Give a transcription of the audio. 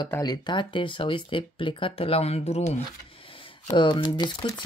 Totalitate sau este plecată la un drum. Discuții.